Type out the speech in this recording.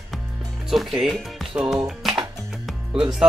It's okay. So we're gonna start.